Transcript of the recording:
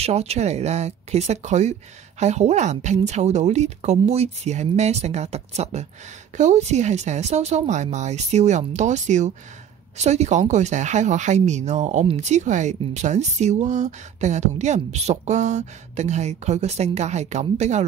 Shot 出嚟呢，其實佢係好難拼湊到呢個妹字係咩性格特質啊！佢好似係成日收收埋埋，笑又唔多笑，衰啲講句，成日閪口閪面咯。我唔知佢係唔想笑啊，定係同啲人唔熟啊，定係佢個性格係咁比較。